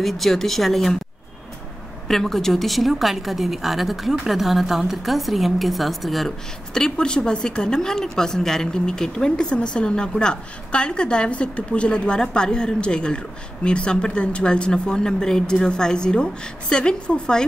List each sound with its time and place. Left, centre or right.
0.0 s speech: centre
2.0 s a woman's voice: centre